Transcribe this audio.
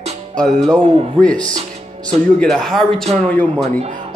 a low risk. So you'll get a high return on your money.